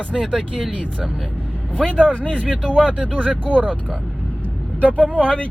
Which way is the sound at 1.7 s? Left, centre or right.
Left.